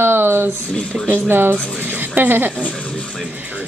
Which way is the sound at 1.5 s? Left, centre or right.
Left.